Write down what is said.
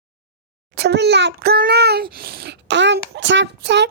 সবাই লাইক করেন and subscribe.